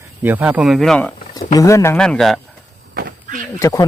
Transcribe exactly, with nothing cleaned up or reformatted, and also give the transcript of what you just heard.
เดี๋ยวพาพ่อแม่พี่น้องอยู่เฮือนดังนั้นก็ จะคน